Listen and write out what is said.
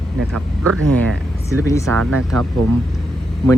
นะครับ รถแห่ศิลปินอีสานนะครับผม